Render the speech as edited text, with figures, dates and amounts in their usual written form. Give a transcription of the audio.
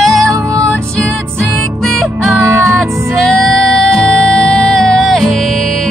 Won't you take me? I'd say.